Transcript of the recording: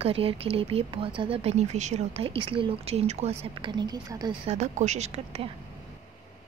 Career के लिए भी ये बहुत ज़्यादा बेनिफिशियल होता है, इसलिए लोग चेंज को एक्सेप्ट करने की ज़्यादा से ज़्यादा कोशिश करते हैं।